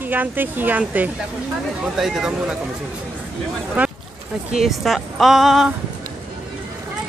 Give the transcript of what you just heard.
Gigante, gigante. Ponte ahí, te tomo una comisión. Aquí está. Oh.